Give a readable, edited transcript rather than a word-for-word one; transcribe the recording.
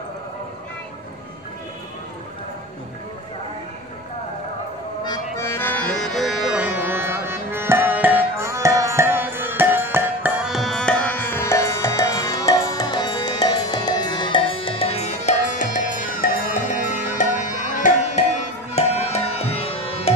(no speech)